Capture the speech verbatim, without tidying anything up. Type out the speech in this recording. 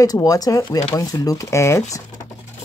Water, we are going to look at.